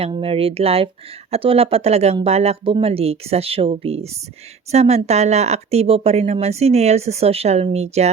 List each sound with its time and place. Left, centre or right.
0.0 s speech: right